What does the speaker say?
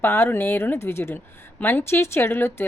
పారు నేరును ద్విజుడును. మంచి చెడులు.